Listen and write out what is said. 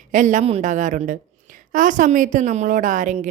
എല്ലാം ഉണ്ടാകാറുണ്ട്. ആ സമയത്ത് നമ്മളോട് ആരെങ്കിലും.